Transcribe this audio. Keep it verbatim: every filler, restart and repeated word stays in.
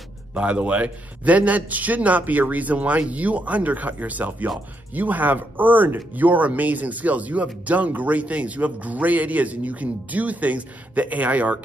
by the way, then that should not be a reason why you undercut yourself, y'all. You have earned your amazing skills. You have done great things. You have great ideas, and you can do things that A I art